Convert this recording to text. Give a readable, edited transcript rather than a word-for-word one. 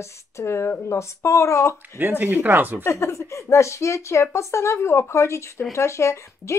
Jest no sporo. Więcej niż transów. Na świecie. Postanowił obchodzić w tym czasie Dzień